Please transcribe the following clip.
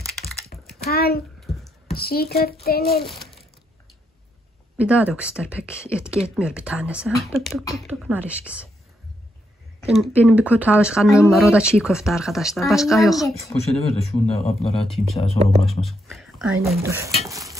Ben çiğ köftenin Bir daha dök ister, pek etki etmiyor bir tanesi. Ha? Dök dök dök dök nar eşkisi. Benim bir kötü alışkanlığım var, o da çiğ köfte arkadaşlar. Başka yok. Şu poşeti ver de şunu da kaplara atayım, sağa sola bulaşmasın. Aynen dur.